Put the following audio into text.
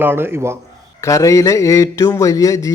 ഇവ. കരയിലെ ഏറ്റവും വലിയ